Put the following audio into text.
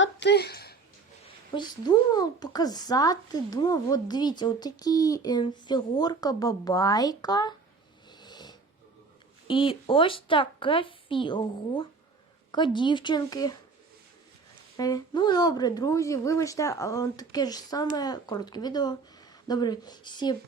Ось думав показати, думав, от дивіться, от такі фігурка бабайка. І ось така фігурка дівчинки. Ну, добре, друзі, вибачте, але таке ж саме коротке відео. Добре, всім.